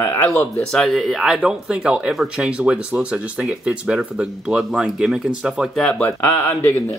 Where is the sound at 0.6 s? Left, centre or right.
Centre.